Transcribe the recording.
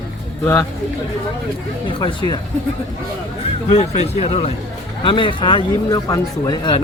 เหรอ ไม่ค่อยเชื่อ ไม่ค่อยเชื่อเท่าไหร่ถ้าแม่ค้ายิ้มแล้วฟันสวยเออ